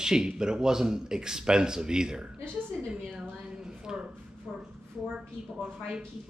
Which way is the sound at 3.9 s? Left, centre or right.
Centre.